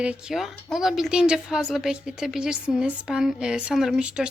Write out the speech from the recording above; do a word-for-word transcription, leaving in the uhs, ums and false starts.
Gerekiyor. Olabildiğince fazla bekletebilirsiniz. Ben e, sanırım üç dört.